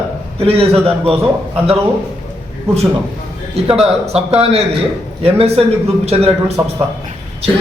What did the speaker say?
తెలియజేసే దానికోసం అందరము కూర్చున్నాం. ఇక్కడ సబ్కా అనేది ఎంఎస్ఎంఈ గ్రూప్కి చెందినటువంటి సంస్థ. చిన్న.